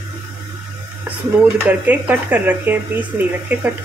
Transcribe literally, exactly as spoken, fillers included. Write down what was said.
Smooth करके cut कर रखे हैं, पीस नहीं रखे, कट।